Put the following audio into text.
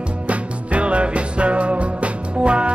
Still love you so. Why?